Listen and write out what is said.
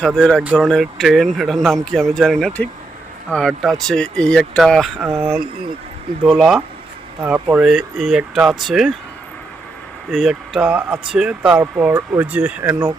তাদের এক ধরনের ট্রেন, এটার নাম কি আমি জানি না ঠিক। আর আছে এই একটা দোলা, তারপরে এই একটা আছে, এই একটা আছে, তারপর ওই যে এনো।